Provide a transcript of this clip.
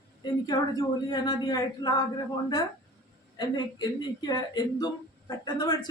എനിക്ക് അവിടെ ജോലി ചെയ്യാൻ അതിയായിട്ടുള്ള ആഗ്രഹമുണ്ട്. എനിക്ക് എന്തും പെട്ടെന്ന് പഠിച്ചു.